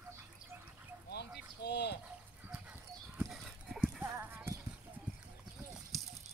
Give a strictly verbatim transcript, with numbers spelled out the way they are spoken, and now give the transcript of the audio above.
มองที่โพ